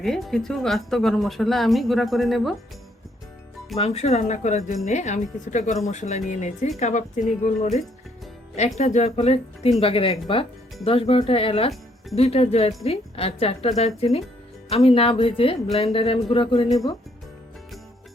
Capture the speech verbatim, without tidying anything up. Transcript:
কিছু আস্ত গরম মশলা আমি গুঁড়া করে নেব। মাংস রান্না করার জন্যে আমি কিছুটা গরম মশলা নিয়ে নিয়েছি। কাবাব চিনি, গোলমরিচ, একটা জয়ফলের তিন ভাগের এক ভাগ, দশ বারোটা এলাচ, দুইটা জয়ত্রী আর চারটা দারচিনি। আমি না ভেজে ব্লেন্ডারে আমি গুঁড়া করে নেব।